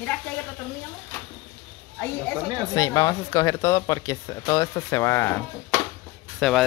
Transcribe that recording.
Mira, aquí hay otro tornillo, ¿no? Ahí, eso. Sí, vamos a escoger todo porque todo esto se va.